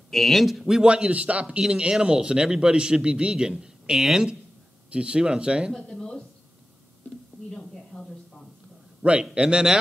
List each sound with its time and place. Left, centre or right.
0.1 s speech: centre
0.7 s speech: right
1.6 s speech: right
4.9 s speech: right
5.8 s speech: left
7.5 s a sound: centre
9.2 s speech: right